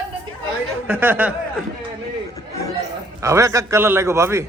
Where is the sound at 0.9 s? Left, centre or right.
Centre.